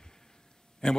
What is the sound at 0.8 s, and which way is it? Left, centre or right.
Speech, centre.